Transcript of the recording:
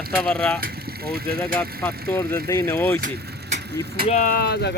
দেখতা পাররা, ও যে জাগাত পাথর যেন থাকি নেওয়া অইছে, ই পুরা জাগা।